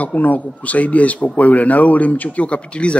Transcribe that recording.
Hakuna wa kukusaidia isipokuwa yule, na wewe ulimchukia ukapitiliza.